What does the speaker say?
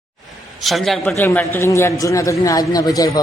Sardar Patel marketing yard જુનાગઢના આજના બજાર ભાવ.